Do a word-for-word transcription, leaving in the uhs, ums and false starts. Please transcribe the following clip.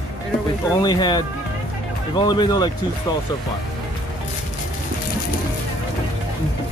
We've only had, we've only been to like two stalls so far.